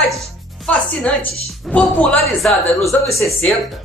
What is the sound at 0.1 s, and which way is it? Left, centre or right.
Music, centre.